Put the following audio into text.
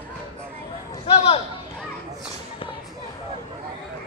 7.